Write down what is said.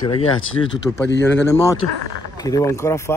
Ragazzi, lì è tutto il padiglione delle moto che devo ancora fare.